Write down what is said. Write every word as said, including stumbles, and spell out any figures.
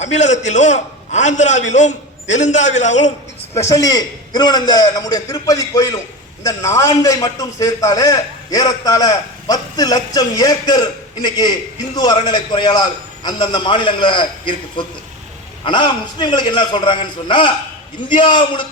தமிழகத்திலும் ஆந்திராவிலும் தெலுங்காவிலும் ஸ்பெஷலி திருவனந்த நம்முடைய திருப்பதி கோயிலும் இந்த நான்கை மட்டும் சேர்த்தாலே ஏறத்தாழ பத்து லட்சம் ஏக்கர் இன்னைக்கு இந்து அறநிலைத்துறையால் அந்தந்த மாநிலங்கள இருக்கு சொத்து. ஆனா முஸ்லிம்களுக்கு என்ன சொல்றாங்கன்னு சொன்னா, இந்தியா முழுக்க.